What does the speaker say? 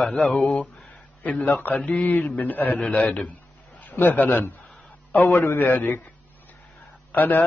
له إلا قليل من أهل العلم. مثلا أول ذلك أنا.